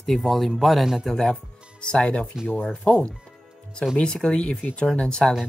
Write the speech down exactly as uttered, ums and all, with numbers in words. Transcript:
The volume button at the left side of your phone. So basically, if you turn on silent